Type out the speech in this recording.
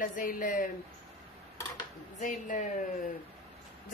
زي.